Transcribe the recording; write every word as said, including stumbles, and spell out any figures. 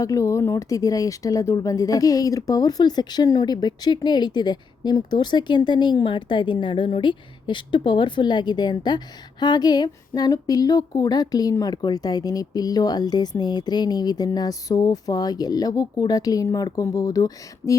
ನೋಡ್ತಿದ್ದೀರಾ ಎಷ್ಟೆಲ್ಲ ಧೂಳು ಬಂದಿದೆ. ಹಾಗೆ ಇದ್ರ ಪವರ್ಫುಲ್ ಸೆಕ್ಷನ್ ನೋಡಿ, ಬೆಡ್ಶೀಟ್ನೇ ಎಳಿತಿದೆ. ನಿಮಗೆ ತೋರ್ಸೋಕ್ಕೆ ಅಂತಲೇ ಹಿಂಗೆ ಮಾಡ್ತಾ ಇದ್ದೀನಿ ನಾನು. ನೋಡಿ ಎಷ್ಟು ಪವರ್ಫುಲ್ ಆಗಿದೆ ಅಂತ. ಹಾಗೆ ನಾನು ಪಿಲ್ಲೋ ಕೂಡ ಕ್ಲೀನ್ ಮಾಡ್ಕೊಳ್ತಾ ಇದ್ದೀನಿ. ಪಿಲ್ಲೋ ಅಲ್ಲದೆ ಸ್ನೇಹಿತರೆ, ನೀವು ಇದನ್ನು ಸೋಫಾ ಎಲ್ಲವೂ ಕೂಡ ಕ್ಲೀನ್ ಮಾಡ್ಕೊಬಹುದು. ಈ.